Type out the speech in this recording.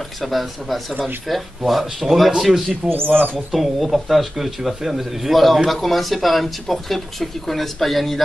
Que ça va le faire. Voilà, je te remercie aussi pour ton reportage que tu vas faire. Voilà, on va commencer par un petit portrait pour ceux qui ne connaissent pas Yanida.